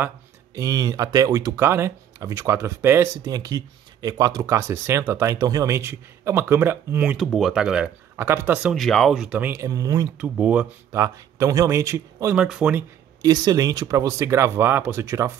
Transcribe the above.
Em até 8K, né? A 24 FPS, tem aqui 4K 60, tá? Então realmente é uma câmera muito boa, tá, galera? A captação de áudio também é muito boa, tá? Então realmente é um smartphone excelente para você gravar, para você tirar